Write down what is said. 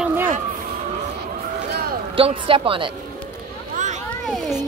Down there. Don't step on it. Why?